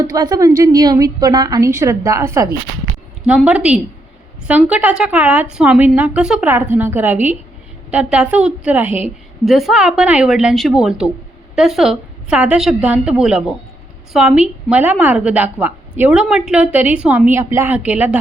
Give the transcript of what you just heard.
महत्त्वाचं म्हणजे नियमितपणा आणि श्रद्धा असावी. नंबर 3, संकटाच्या काळात स्वामींना कसं प्रार्थना करावी? तर त्याचं उत्तर आहे, जसं आपण आईवडिलांशी बोलतो तसं साध्या शब्दांत बोलावं. स्वामी, मला मार्ग दाखवा, एवढं म्हटलं तरी स्वामी आपल्या हाकेला.